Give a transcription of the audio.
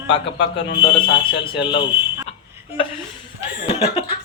పక్క పక్క నుండోళ్ళ సాక్ష్యాలు చెల్లవు.